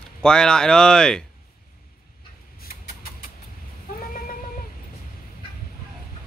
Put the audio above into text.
Quay lại đây.